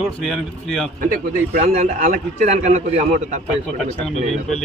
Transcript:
Free అని free. అంటే కొద్దిగా ఇప్పుడు అంటే వాళ్ళకి ఇచ్చేదానికన్నా కొద్దిగా అమౌంట్ తక్కువ. ఖచ్చితంగా మీ వేంపల్లి.